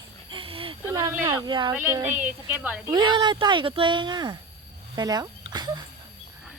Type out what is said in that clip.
ที่รักหางยาว ไปเล่น เกิน ในสเก็ตบอร์ดดี อุ้ยอะไรไต่กับตัวเองอ่ะ ไปแล้ว